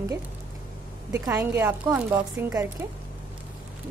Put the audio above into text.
दिखाएंगे आपको अनबॉक्सिंग करके।